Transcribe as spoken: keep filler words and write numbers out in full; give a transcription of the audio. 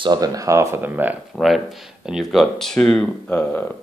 Southern half of the map, right? And you've got two uh,